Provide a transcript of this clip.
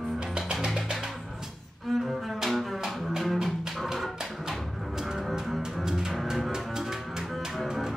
(no speech)